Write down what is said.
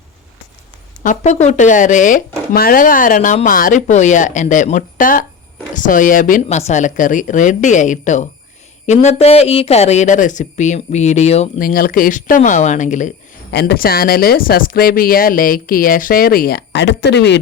അപ്പോൾ കൂട്ടുകാരെ, മഴ കാരണം മാറിപ്പോയ എന്റെ മുട്ട സോയാബീൻ മസാലക്കറി റെഡിയായിട്ടോ. ഇന്നത്തെ ഈ കറിയുടെ റെസിപ്പിയും വീഡിയോയും നിങ്ങൾക്ക് ഇഷ്ടമാവുകയാണെങ്കിൽ എന്റെ ചാനൽ സബ്സ്ക്രൈബ് ചെയ്യുക, ലൈക്ക് ചെയ്യുക, ഷെയർ ചെയ്യുക. അടുത്തൊരു വീഡിയോ.